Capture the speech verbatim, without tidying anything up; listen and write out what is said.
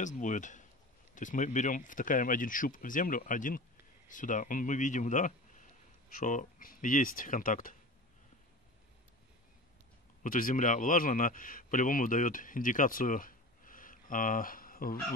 Тест будет. То есть мы берем, втыкаем один щуп в землю, один сюда. Он, мы видим, да, что есть контакт. Вот земля влажная, она по-любому дает индикацию о.